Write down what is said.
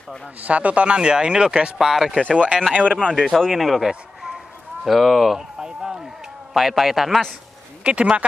Satu tonan ya. Ini loh guys, pare guys. Wah, enaknya urip nang desa ngene lho guys. Tuh. Pahit-pahitan. Pahit-pahitan, Mas. Iki dimakan.